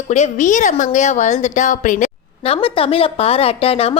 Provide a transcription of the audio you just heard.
கூடிய வீர மங்கையா வாழ்ந்துட்டா அப்படின்னு நம்ம தமிழை பாராட்ட நம்ம.